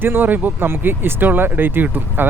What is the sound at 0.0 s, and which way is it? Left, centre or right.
Speech, right.